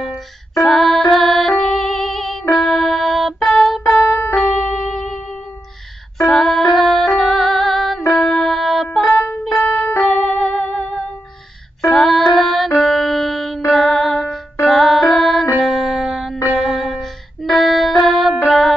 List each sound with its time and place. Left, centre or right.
0.0 s music: centre
6.2 s music: centre
9.1 s music: left
10.0 s music: centre